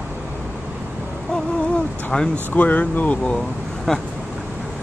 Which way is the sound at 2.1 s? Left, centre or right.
Centre.